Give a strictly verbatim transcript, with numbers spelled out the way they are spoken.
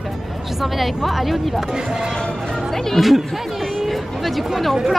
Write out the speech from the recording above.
Je vous emmène avec moi, allez, on y va. Salut, salut. Bon bah du coup on est en plein